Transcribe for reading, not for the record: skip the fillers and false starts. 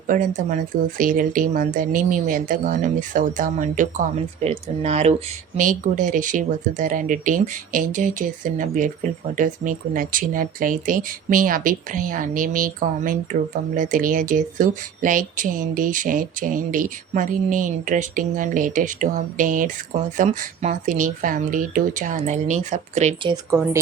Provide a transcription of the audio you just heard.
గుప్పెడంత మనసు serial team అందరినీ మేము ఎంతగానో మిస్ అవుతామంటూ కామెంట్స్ పెడుతున్నారు. మీకు కూడా Rishi, Vasudhara and team enjoy చేస్తున్న బ్యూటిఫుల్ ఫొటోస్ మీకు నచ్చినట్లయితే మీ అభిప్రాయాన్ని మీ కామెంట్ రూపంలో తెలియజేస్తూ లైక్ చేయండి, షేర్ చేయండి. మరిన్ని interesting and latest updates కోసం మా సినీ ఫ్యామిలీ 2 ఛానల్ని సబ్స్క్రైబ్ చేసుకోండి.